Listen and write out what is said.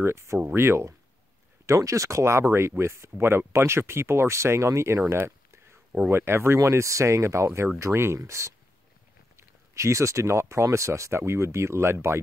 For real. Don't just collaborate with what a bunch of people are saying on the internet or what everyone is saying about their dreams. Jesus did not promise us that we would be led by